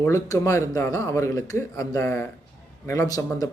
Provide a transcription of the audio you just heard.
ஒழுக்கமாக இருந்தால் தான் அவர்களுக்கு அந்த நிலம் சம்பந்த.